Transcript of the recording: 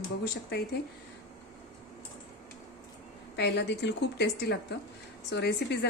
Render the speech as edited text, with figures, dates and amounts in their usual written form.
बघू शकता इथे प्यायला देखील खूप टेस्टी लागतं. सो रेसिपी जर